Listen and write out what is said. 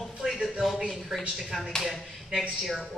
Hopefully that they'll be encouraged to come again next year.